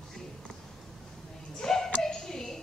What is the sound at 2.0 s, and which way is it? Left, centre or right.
Music, centre.